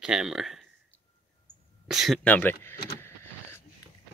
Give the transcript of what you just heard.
Camera. No, I'm playing.